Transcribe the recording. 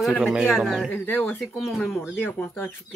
Yo le metía el dedo así como me mordía cuando estaba chiquita.